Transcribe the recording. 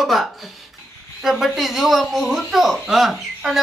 બા. તે બટી જોવા હું તો હા. અને.